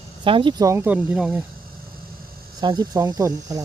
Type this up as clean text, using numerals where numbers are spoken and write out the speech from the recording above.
32 ต้นพี่น้องเอ้ย 32 ต้นกะหล่ำ